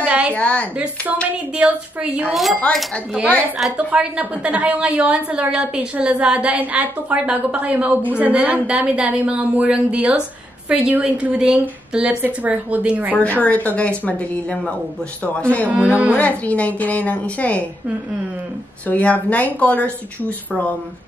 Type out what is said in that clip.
Guys, Yan. There's so many deals for you. Add to cart, add to cart. Yes, Add to cart na. Punta na kayo ngayon sa L'Oreal page sa Lazada and add to cart bago pa kayo maubusan dahil ang dami-dami mga murang deals for you, including the lipsticks we're holding right now. For sure ito, guys, madali lang maubos to. Kasi unang-una, 399 ang isa eh. So you have 9 colors to choose from.